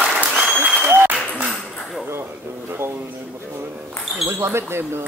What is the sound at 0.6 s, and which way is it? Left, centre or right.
Applause, right.